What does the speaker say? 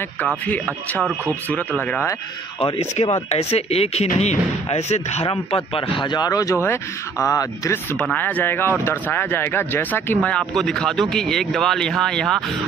काफ़ी अच्छा और खूबसूरत लग रहा है। और इसके बाद ऐसे एक ही नहीं, ऐसे धर्मपथ पर हजारों जो है दृश्य बनाया जाएगा और दर्शाया जाएगा। जैसा कि मैं आपको दिखा दूं कि एक दीवार यहाँ।